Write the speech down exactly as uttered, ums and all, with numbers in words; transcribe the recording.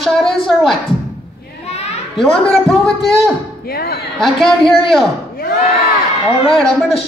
Shot is or what? Yeah. Do you want me to prove it to you? Yeah. I can't hear you. Yeah. All right, I'm going to.